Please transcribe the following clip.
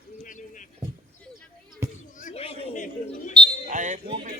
ไอ้ภูมิไป